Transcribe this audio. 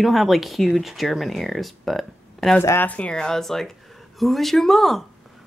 You don't have like huge German ears, but, and I was asking her, I was like, who is your mom?